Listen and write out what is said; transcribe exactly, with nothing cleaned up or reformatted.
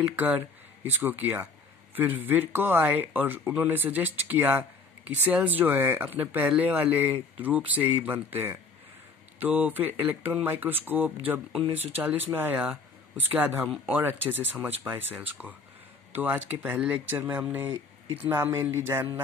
मिलकर इसको किया। फिर विरको आए और उन्होंने सजेस्ट किया कि सेल्स जो है अपने पहले वाले रूप से ही बनते हैं। तो फिर इलेक्ट्रॉन माइक्रोस्कोप जब उन्नीस सौ चालीस में आया, उसके बाद हम और अच्छे से समझ पाए सेल्स को। तो आज के पहले लेक्चर में हमने इतना मेनली जानना।